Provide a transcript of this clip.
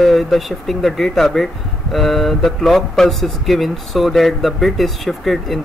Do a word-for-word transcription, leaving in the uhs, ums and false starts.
The shifting the data bit, uh, the clock pulse is given so that the bit is shifted in.